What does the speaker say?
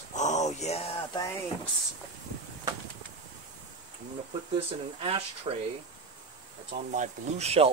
Oh yeah, thanks. I'm going to put this in an ashtray that's on my blue shelf.